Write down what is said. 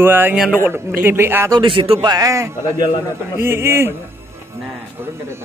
Duanya untuk TPA tuh di situ, Pak. Ada jalannya tuh. Ih. Nah, ulun kada.